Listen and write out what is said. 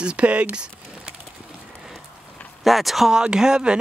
Pigs. That's hog heaven,